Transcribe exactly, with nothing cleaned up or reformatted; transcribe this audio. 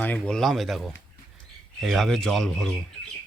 আমি বললাম, এই দেখো, এইভাবে জল ভরবো।